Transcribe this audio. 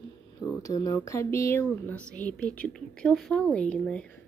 Voltando ao cabelo, nossa, repeti tudo que eu falei, né?